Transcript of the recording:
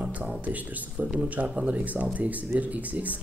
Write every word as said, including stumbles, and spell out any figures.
Artı altı eşittir sıfır. Bunun çarpanları eksi altı eksi bir x x.